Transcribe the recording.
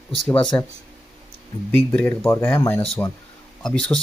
उसके बाद से बिग ब्रैकेट का पावर क्या है -1। अब इसको।